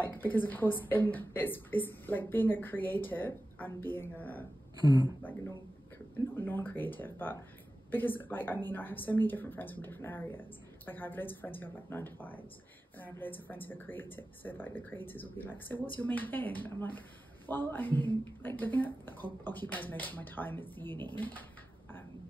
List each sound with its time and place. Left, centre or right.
0.0 s a woman's voice: centre
4.7 s speech: centre
6.1 s a woman's voice: centre